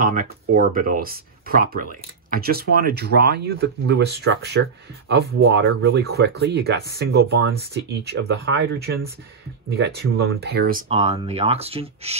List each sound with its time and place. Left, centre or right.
0.0 s speech: right